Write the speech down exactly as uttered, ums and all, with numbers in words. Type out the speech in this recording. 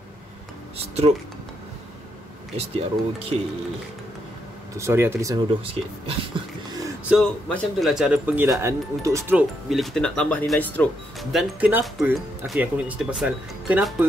Stroke, S T R O K. Tu sorry lah, tulisan bodoh sikit. So macam tu lah cara pengiraan untuk stroke bila kita nak tambah nilai stroke. Dan kenapa, okay, aku nak cerita pasal kenapa.